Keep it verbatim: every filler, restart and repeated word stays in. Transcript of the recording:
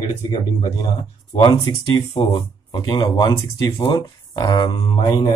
கிடைச்சிருக்கு அப்படின்னு பார்த்தீங்கன்னா one sixty four. ஓகேங்களா? One sixty four minus.